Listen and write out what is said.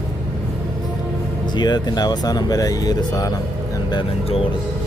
ജീവിതത്തിന്റെ അവസാനം വരെ ഈ ഒരു സാധനം എന്റെ നെഞ്ചോട്.